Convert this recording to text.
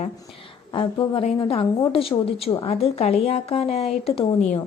അപ്പോൾ പറയുന്നുണ്ട്, അങ്ങോട്ട് ചോദിച്ചു, അത് കളിയാക്കാനായിട്ട് തോന്നിയോ?